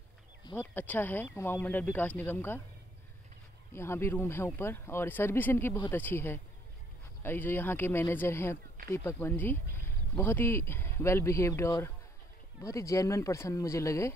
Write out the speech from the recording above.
बहुत अच्छा है कुमाऊं मंडल विकास निगम का। यहाँ भी रूम है ऊपर और सर्विस इनकी बहुत अच्छी है। ये जो यहाँ के मैनेजर हैं दीपक वन जी, बहुत ही वेल बिहेव्ड और बहुत ही जेन्युइन पर्सन मुझे लगे।